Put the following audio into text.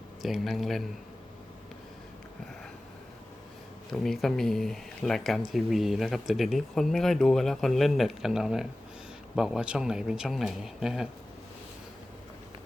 เตียงนั่งเล่น ตรงนี้ก็มีรายการทีวีนะครับ แต่เดี๋ยวนี้คนไม่ค่อยดูกันแล้วคนเล่นเน็ตกันเอาเนี่ย บอกว่าช่องไหนเป็นช่องไหนนะฮะ